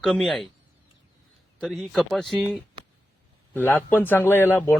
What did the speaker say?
कमी आहे. तर ही कपाशी लाग पण चांगला याला.